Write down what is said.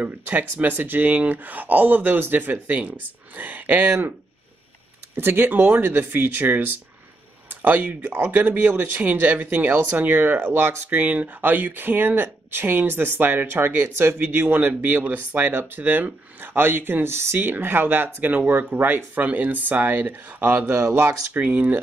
Text messaging, all of those different things. And to get more into the features, you are going to be able to change everything else on your lock screen. You can change the slider target, so if you do want to be able to slide up to them, you can see how that's going to work right from inside the lock screen.